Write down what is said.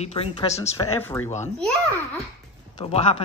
He bring presents for everyone? Yeah. But what happened?